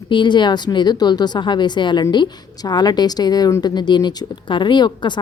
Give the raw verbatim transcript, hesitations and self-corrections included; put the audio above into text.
Peel చేయవసరం లేదు, తోలుతో సహా వేసేయాలండి. చాలా టేస్ట్ అయితే ఉంటుంది దీన్ని. కర్రీ ఒక్కసారి.